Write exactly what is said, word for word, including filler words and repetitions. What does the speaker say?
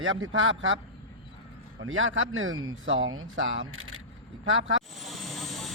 อนุญาตบันทึกภาพครับ ขออนุญาตครับหนึ่งสองสาม อีกภาพครับ